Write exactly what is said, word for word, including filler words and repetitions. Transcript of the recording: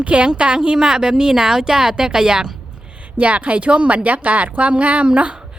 แข็งกลางหิมะแบบนี้หนาวจ้า แต่ก็อยาก อยากให้ชมบรรยากาศความงามเนาะ